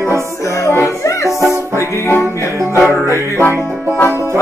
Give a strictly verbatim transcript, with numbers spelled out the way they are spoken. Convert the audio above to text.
Yes! Rigging in the rigging.